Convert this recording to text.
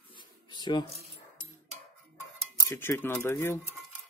Все. Чуть-чуть надавил.